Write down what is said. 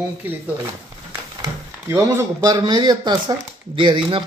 Un kilito de harina. Y vamos a ocupar media taza de harina.